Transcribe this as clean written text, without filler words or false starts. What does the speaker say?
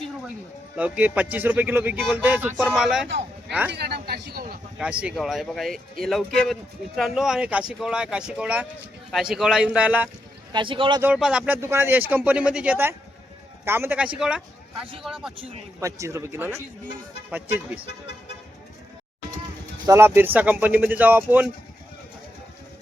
लौकी 25 रुपये किलो बिकी बोलते. सुपर माल आहे. हा, काशी कवळा आहे बघा. हे लौकी आहे मित्रांनो आणि काशी कवळा आहे. काशी कवळा, काशी कवळा येऊन राहिला. काशी कवळा जवळपास आपल्या दुकानात यश कंपनीमध्येच येत आहे. का म्हणते काशी कवळा? 25 रुपये किलो ना? 25-20. चला, बिरसा कंपनीमध्ये जाऊ आपण.